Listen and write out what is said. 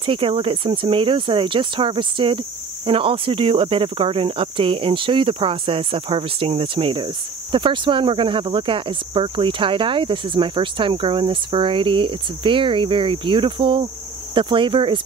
Take a look at some tomatoes that I just harvested, and I'll also do a bit of a garden update and show you the process of harvesting the tomatoes. The first one we're going to have a look at is Berkeley Tie-Dye. This is my first time growing this variety. It's very, very beautiful. The flavor is